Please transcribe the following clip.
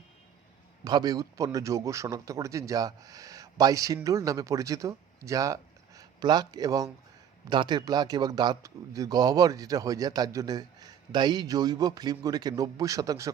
ভাবে উৎপন্ন যৌগ শনাক্ত করেছেন, যা বাইসিন্ডোল নামে পরিচিত, যা প্লাক এবং দাঁতের প্লাক এবং দাঁত গহ্বর যেটা হয়ে যায় তার জন্য দায়ী জৈব ফিল্মগুলিকে 90%